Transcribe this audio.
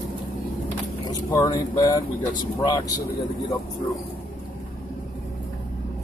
This part ain't bad. We got some rocks that I got to get up through.